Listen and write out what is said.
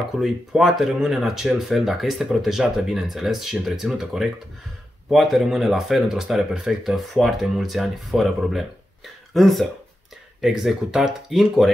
Lacului poate rămâne în acel fel, dacă este protejată, bineînțeles, și întreținută corect, poate rămâne la fel, într-o stare perfectă, foarte mulți ani, fără probleme. Însă, executat incorect,